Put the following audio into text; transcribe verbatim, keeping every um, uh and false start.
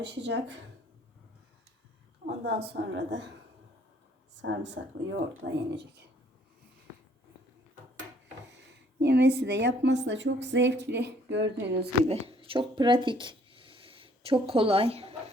Karışacak. Ondan sonra da sarımsaklı yoğurtla yenecek. Yemesi de yapması da çok zevkli gördüğünüz gibi. Çok pratik, çok kolay.